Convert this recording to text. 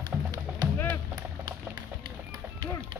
Left.